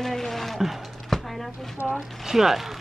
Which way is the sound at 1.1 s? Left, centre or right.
Centre.